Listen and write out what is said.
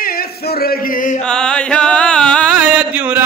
سرهي آهيان. اديون.